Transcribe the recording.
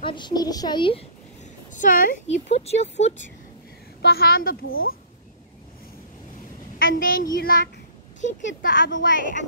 I just need to show you. So you put your foot behind the ball and then you like kick it the other way and